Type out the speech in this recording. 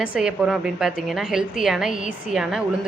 என்ன செய்ய போகிறோம் அப்படின்னு பார்த்தீங்கன்னா, ஹெல்த்தியான ஈஸியான உளுந்து.